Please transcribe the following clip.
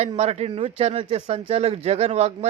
Marathi news चॅनलचे संचालक जगन वाघमारे.